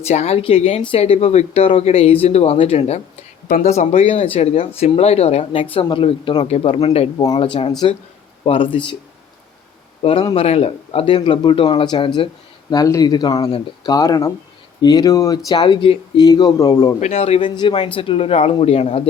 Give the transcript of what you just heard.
ചാവിക്ക് against ആയിട്ട് ഇപ്പോൾ Victor റോക്കയുടെ agent വന്നിട്ടുണ്ട്. ഇപ്പം എന്താ സംഭവിക്കുന്നത് വെച്ച് കഴിഞ്ഞാൽ സിമ്പിളായിട്ട് പറയാം, നെക്സ്റ്റ് സമ്മറിൽ Victor Roque permanent ആയിട്ട് പോകാനുള്ള ചാൻസ് വർദ്ധിച്ച്. വേറെ ഒന്നും പറയാനില്ല, അദ്ദേഹം ക്ലബ്ബ് വിട്ട് പോകാനുള്ള ചാൻസ് നല്ല രീതിയിൽ കാണുന്നുണ്ട്. കാരണം ഈ ഒരു ചാവിക്ക് ഈഗോ പ്രോബ്ലം ഉണ്ട്, പിന്നെ റിവെഞ്ച് മൈൻഡ് സെറ്റുള്ള ഒരാളും കൂടിയാണ്.